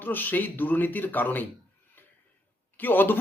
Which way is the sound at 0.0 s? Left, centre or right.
Left.